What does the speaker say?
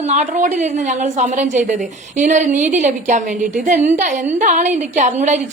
നാട് റോഡിലിരുന്ന് ഞങ്ങൾ സമരം ചെയ്തത് ഇതിനൊരു നീതി ലഭിക്കാൻ വേണ്ടിയിട്ട്. എന്താണ് എനിക്ക് അറിഞ്ഞൂടാ.